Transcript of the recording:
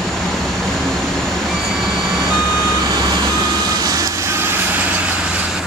(no speech)